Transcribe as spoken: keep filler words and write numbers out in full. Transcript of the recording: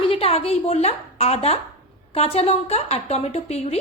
আমি যেটা আগেই বললাম, আদা, কাঁচা লঙ্কা আর টমেটো পিউরি।